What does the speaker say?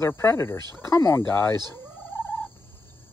They're predators. Come on, guys.